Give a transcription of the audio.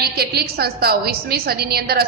કેટલીક સંસ્થાઓ 20મી સદીની અંદર.